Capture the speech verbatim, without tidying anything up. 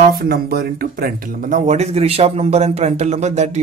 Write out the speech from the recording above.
Number into Prandtl number. Now what is Grashof number and Prandtl number? That you